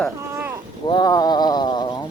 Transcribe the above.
হ্যাঁ। ওয়াও।